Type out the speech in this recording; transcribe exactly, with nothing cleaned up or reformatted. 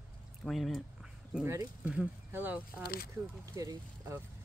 Wait a minute. Ready? Mm-hmm. Hello, I'm Koogie Kitty of